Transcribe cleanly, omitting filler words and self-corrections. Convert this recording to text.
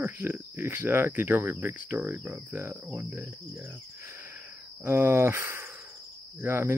Exactly. He told me a big story about that one day. Yeah. Yeah, I mean,